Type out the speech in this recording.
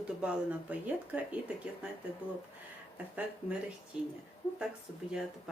Добавлена паєтка і таке, знаєте, було б ефект мерехтіння. Ну, так собі я тепер.